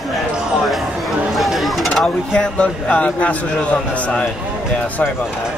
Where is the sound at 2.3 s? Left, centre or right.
Centre.